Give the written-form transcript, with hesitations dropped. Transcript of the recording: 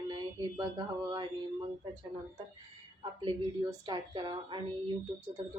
नाही हे बघावं आणि मग त्याच्यानंतर आपले व्हिडिओ स्टार्ट करावं. आणि यूट्यूबचं तर.